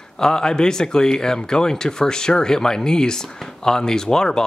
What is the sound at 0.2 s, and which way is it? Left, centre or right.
Speech, centre.